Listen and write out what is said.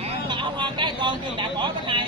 Không, cái con kêu đạp bỏ cái này.